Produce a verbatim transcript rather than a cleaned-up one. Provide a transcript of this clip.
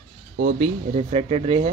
O B refracted ray है।